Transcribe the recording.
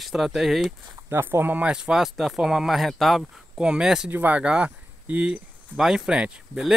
Estratégia aí da forma mais fácil, da forma mais rentável. Comece devagar e vá em frente, beleza?